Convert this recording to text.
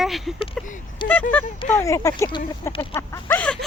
ಹೇಳಕ್ಕೆ ಬರ್ತಾಯಿಲ್ಲ.